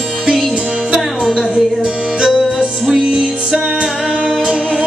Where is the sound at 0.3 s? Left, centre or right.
Centre.